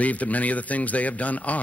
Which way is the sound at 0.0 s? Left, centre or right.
Left.